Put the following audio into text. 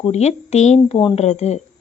கூடிய தேன் போன்றது.